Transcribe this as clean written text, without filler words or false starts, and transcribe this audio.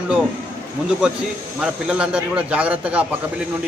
ముందుకొచ్చి మన పిల్లలందరినీ కూడా జాగ్రత్తగా పక్క బిల్డింగ్ నుండి.